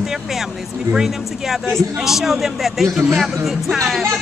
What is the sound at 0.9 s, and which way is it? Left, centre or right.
Speech, centre.